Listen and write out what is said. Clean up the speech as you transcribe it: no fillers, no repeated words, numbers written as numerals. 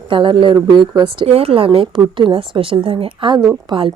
கலரில் ஒரு breakfast. கேரளானே புட்டுனா special தாங்க. அதுவும் பால்.